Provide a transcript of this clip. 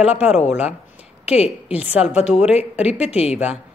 La parola che il Salvatore ripeteva.